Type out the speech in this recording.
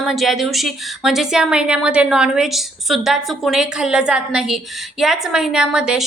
म्हणजे या दिवशी म्हणजेच या महिन्यामध्ये नॉनव्हेज सुद्धा चुकूनही खाल्लं जात नाही. याच महिन्यामध्ये.